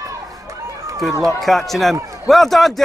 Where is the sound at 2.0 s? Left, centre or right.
Right.